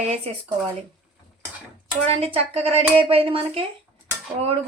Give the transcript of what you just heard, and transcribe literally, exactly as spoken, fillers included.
వేసేసుకోవాలి. చూడండి, చక్కగా రెడీ అయిపోయింది మనకి కోడి.